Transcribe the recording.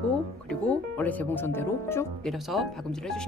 그리고 원래 재봉선대로 쭉 내려서 박음질을 해주시면.